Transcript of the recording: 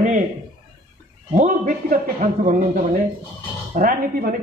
अनि म व्यक्तिगत के ठान्छु भन्नुहुन्छ भने राजनीति भनेको।